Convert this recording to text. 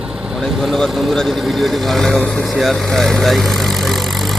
অনেক ধন্যবাদ বন্ধুরা। যদি ভিডিওটি ভালো লাগে অবশ্যই share, like, subscribe অবশ্যই।